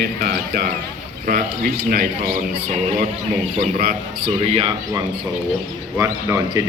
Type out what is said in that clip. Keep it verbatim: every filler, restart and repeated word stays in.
มตตาจากพระวินัยทรโสรสมงคลรัตน์สุริยะวังโส วัดดอนเจ